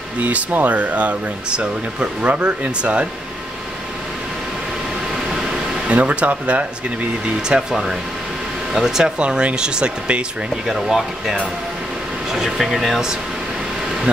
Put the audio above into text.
The smaller rings. So we're going to put rubber inside, and over top of that is going to be the Teflon ring. Now the Teflon ring is just like the base ring, you got to walk it down. Use your fingernails.